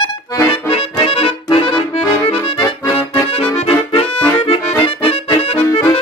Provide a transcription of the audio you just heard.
(no speech)